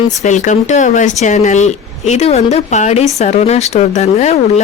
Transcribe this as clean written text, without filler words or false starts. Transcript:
Welcome to our channel. இது வந்து பாடி Saravana store தாங்க. உள்ள.